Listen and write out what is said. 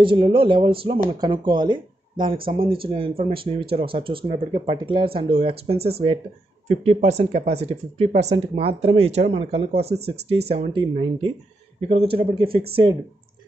పేజీలలో లెవెల్స్లో మనం కనుక్కోవాలి. దానికి సంబంధించిన ఇన్ఫర్మేషన్ ఏమి ఇచ్చారో ఒకసారి చూసుకున్నప్పటికీ particulars and expenses weight 50% capacity 50%కి మాత్రమే ఇచ్చారు. మనకు కనుక్కోవాల్సింది 60, 70, 90. ఇక్కడికి వచ్చేటప్పటికి ఫిక్స్డ్.